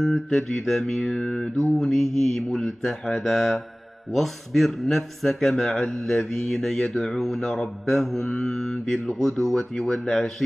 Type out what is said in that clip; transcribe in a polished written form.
تجد من دونه ملتحدا. واصبر نفسك مع الذين يدعون ربهم بالغدوة والعشي.